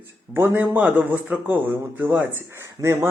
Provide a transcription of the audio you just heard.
Бо нема довгострокової мотивації, нема.